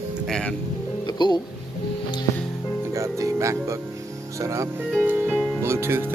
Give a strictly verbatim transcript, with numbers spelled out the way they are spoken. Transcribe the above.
And the pool. I got the MacBook set up, Bluetooth.